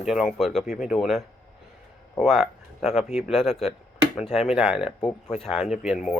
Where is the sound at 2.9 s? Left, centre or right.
Left.